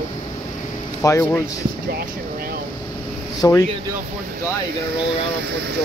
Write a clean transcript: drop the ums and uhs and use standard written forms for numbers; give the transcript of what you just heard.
Fireworks. Just joshing around. So what are you gonna do on 4th of July? You gonna roll around on 4th of July?